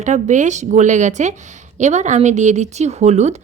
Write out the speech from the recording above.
এটা বেশ গলে গেছে। এবার আমি দিয়ে দিচ্ছি হলুদ।